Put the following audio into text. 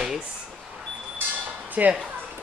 Tiff.